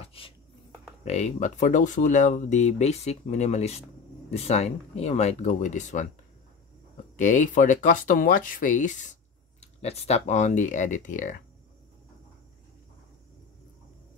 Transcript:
Okay, but for those who love the basic minimalist design, you might go with this one. Okay, for the custom watch face, let's tap on the edit here.